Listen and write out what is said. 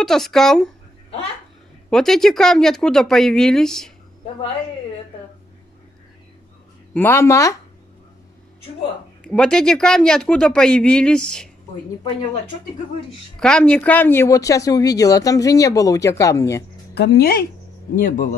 Таскал? А? Вот эти камни откуда появились? Давай это. Мама? Чего? Вот эти камни откуда появились? Ой, не поняла, что ты говоришь? Камни, камни, вот сейчас увидела. Там же не было у тебя камня. Камней не было.